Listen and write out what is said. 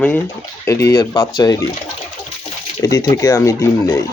এটি বাচ্চা, এটি থেকে আমি ডিম নেই।